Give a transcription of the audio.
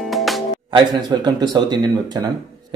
Hi friends, welcome to South Indian web channel.